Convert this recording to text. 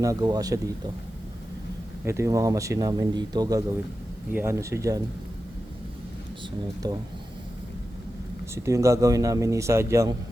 Ginagawa siya dito. Ito yung mga machine namin dito gagawin. Iano siya dyan. So ito. So ito yung gagawin namin ni Sadyang.